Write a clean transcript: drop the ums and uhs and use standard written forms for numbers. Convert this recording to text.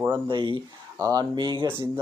குழந்தை ஆன்மீக சிந்தனை.